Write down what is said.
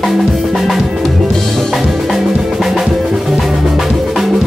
(no speech)